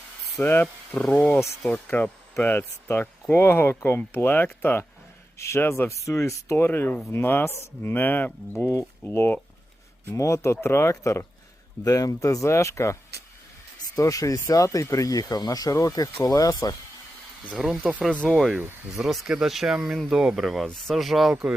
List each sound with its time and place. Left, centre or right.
0.3 s speech: left
6.6 s speech: left
8.5 s speech: left
9.0 s speech: left
10.1 s speech: left
11.9 s speech: left
13.9 s speech: left
17.6 s speech: centre
18.2 s speech: centre
18.9 s speech: centre